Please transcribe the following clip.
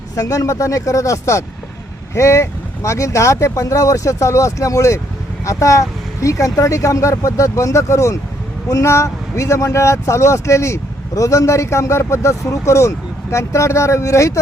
संगनमताने करत असतात. हे मागील 10 ते 15 वर्ष चालू असल्यामुळे आता ही कंत्राटी कामगार पद्धत बंद करून पुन्हा वीज मंडळात चालू असलेली रोजंदारी कामगार पद्धत सुरू करून कंत्राटदार विरहित.